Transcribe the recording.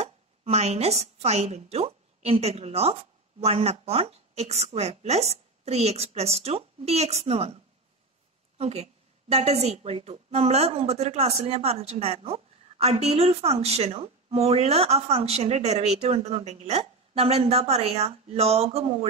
Minus 5 into integral of 1 upon x square plus 3x plus 2 dx എന്ന് വന്നു. Okay, that is equal to, നമ്മൾ മുമ്പത്തെ ഒരു ക്ലാസ്സിൽ ഞാൻ പറഞ്ഞിട്ടുണ്ടായിരുന്നു, അടിയിലൊരു ഫംഗ്ഷനും മുകളിൽ ആ ഫംഗ്ഷന്റെ ഡെറിവേറ്റീവ് ഉണ്ടെന്നുണ്ടെങ്കിൽ നമ്മൾ എന്താ പറയുക? ലോഗ് മുകളിൽ.